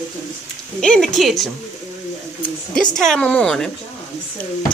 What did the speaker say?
In the kitchen. This time of morning.